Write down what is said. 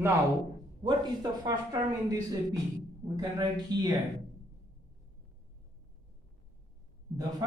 Now, what is the first term in this AP? We can write here. The